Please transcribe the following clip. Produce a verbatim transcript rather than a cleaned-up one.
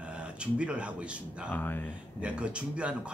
준비를 하고 있습니다. 아, 예. 네, 그 준비하는.